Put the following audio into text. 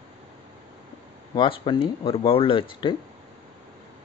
Wash பண்ணி ஒரு பவுலில் வச்சுட்டு.